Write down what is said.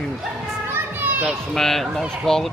Got some nice garlic.